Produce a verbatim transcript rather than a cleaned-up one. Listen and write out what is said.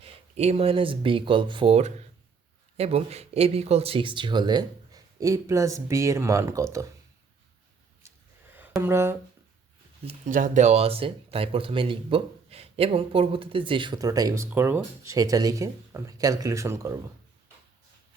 A minus B equal four এবং A B equal sixty হলে এ plus B এর মান কত? আমরা যা দেওয়া আছে তাই প্রথমে লিখব এবং পরবর্তীতে যে সূত্রটা ইউজ করব সেটা লিখে আমরা ক্যালকুলেশন করব।